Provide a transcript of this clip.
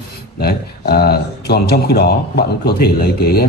Đấy, còn trong khi đó các bạn có thể lấy cái.